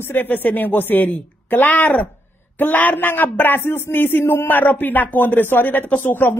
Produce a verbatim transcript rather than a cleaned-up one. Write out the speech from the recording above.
Srefi seni go seri. Klaar. Klaar nanga Brazil Sneisi, noem maar op in a kondre. Sorry dat ik het zo grof.